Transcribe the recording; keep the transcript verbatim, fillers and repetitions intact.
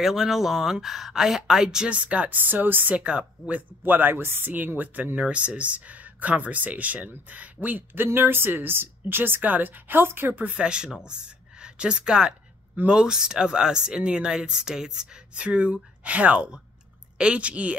Along. I, I just got so sick up with what I was seeing with the nurses conversation. We, the nurses just got us, healthcare professionals just got most of us in the United States through hell, H E.